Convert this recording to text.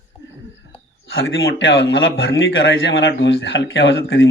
अगदी मोठ्या आवाज, मला भरणी करायची आहे, मला ढोस द्या. हलक्या आवाजात कधी.